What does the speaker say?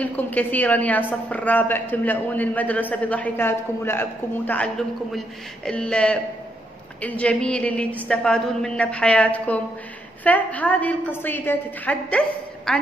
لكم كثيرا يا صف الرابع، تملؤون المدرسة بضحكاتكم ولعبكم وتعلمكم الجميل اللي تستفادون منه بحياتكم. فهذه القصيدة تتحدث عن.